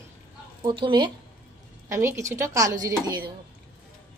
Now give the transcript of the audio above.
প্রথমে আমি কিছুটা কালো জিরে দিয়ে দেবো।